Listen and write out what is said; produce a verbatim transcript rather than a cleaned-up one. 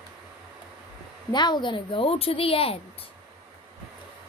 Now we're gonna go to the end.